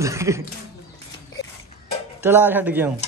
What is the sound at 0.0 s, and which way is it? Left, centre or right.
Speech, centre.